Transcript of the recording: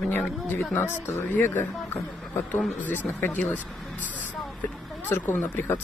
XIX века. Потом здесь находилась церковно-приходская.